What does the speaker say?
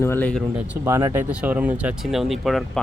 వల్ల ఎగిరి ఉండొచ్చు. బానట్ అయితే షోరూమ్ నుంచి వచ్చిందే ఉంది. ఇప్పటివరకు.